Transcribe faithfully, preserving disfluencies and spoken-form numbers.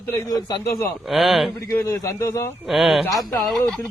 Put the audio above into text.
இது ஒரு சந்தோஷம், மீன் பிடிக்கிறது ஒரு சந்தோஷம். சாப்பிட்டு அவ்வளவு.